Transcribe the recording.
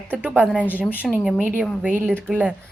10 to 15 நிமிஷம் நீங்கள் medium வெயில் இருக்குல்ல,